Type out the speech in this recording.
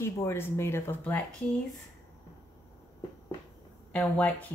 Keyboard is made up of black keys and white keys.